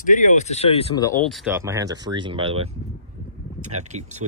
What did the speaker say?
This video is to show you some of the old stuff. My hands are freezing, by the way. I have to keep switching.